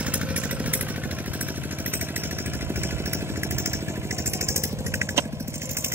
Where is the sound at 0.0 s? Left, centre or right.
Right.